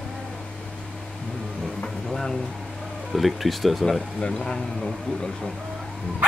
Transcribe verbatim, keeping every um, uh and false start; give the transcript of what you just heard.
The lung. The leg twisted, so right? The lung no good also. Mm.